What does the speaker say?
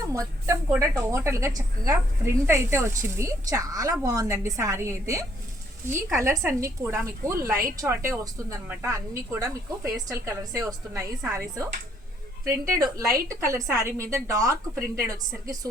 మొత్తం కూడా టోటల్గా చక్కగా ప్రింట్ అయితే వచ్చింది. చాలా బాగుందండి శారీ అయితే. ఈ కలర్స్ అన్ని కూడా మీకు లైట్ చార్టే వస్తుందన్నమాట. అన్ని కూడా మీకు పేస్టల్ కలర్సే వస్తున్నాయి saris. Printed light colour sari మీద డార్క్ ప్రింటెడ్ వచ్చేసరికి.